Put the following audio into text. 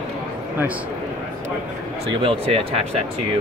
Nice. So you'll be able to attach that to